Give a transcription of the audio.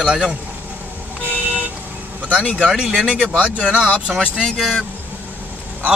चला जाऊं। पता नहीं गाड़ी लेने के बाद जो है ना आप समझते हैं कि।